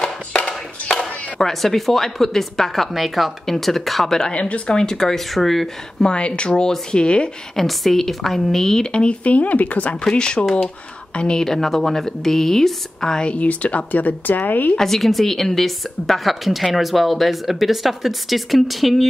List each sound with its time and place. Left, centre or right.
0.3 s a sound: left
0.8 s a woman's voice: centre
4.3 s speech: left
4.7 s speech: centre
6.0 s speech: left
7.5 s speech: centre
8.9 s speech: left
10.0 s speech: left
11.3 s speech: centre
13.2 s speech: left
14.8 s a woman's voice: centre